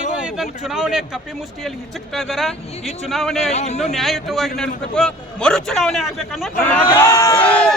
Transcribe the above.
ಇದನ್ನು ಚುನಾವಣೆ ಕಪಿ ಮುಷ್ಟಿಯಲ್ಲಿ ಹಿಚಕ್ತಾ ಇದಾರೆ. ಈ ಚುನಾವಣೆ ಇನ್ನೂ ನ್ಯಾಯಯುತವಾಗಿ ನಡೆಸಬೇಕು, ಮರು ಚುನಾವಣೆ ಆಗ್ಬೇಕನ್ನೋದು ನಮ್ಮ ಆಗ್ರಹ.